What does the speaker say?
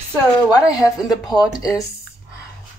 So what I have in the pot is